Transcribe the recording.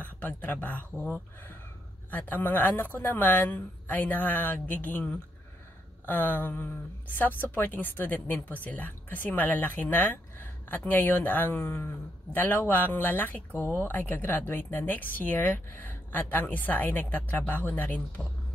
Nakakapagtrabaho. At ang mga anak ko naman ay nagiging self-supporting student din po sila kasi malalaki na. At ngayon ang dalawang lalaki ko ay gagraduate na next year at ang isa ay nagtatrabaho na rin po.